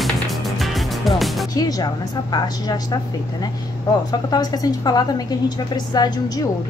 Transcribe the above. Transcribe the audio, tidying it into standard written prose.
Pronto, aqui já, nessa parte já está feita, né? Ó, só que eu tava esquecendo de falar também que a gente vai precisar de um diodo.